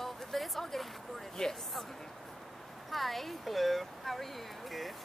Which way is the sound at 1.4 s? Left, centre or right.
Centre.